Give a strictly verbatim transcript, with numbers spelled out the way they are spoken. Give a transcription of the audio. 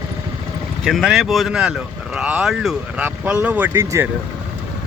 కిందనే భోజనాలు, రాళ్ళు రప్పల్లో వడ్డించారు.